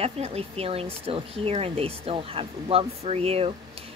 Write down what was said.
Definitely feeling still here, and they still have love for you.